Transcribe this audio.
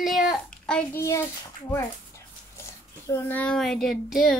Ideas worked. So now I did this.